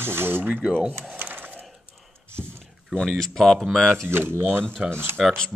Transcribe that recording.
Away we go. If you want to use PapaMath, you go 1 times x